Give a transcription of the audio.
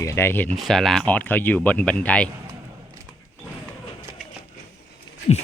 ได้เห็นศาลาออสเขาอยู่บนบันได